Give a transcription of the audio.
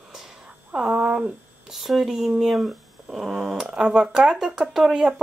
Сурими, авокадо, который я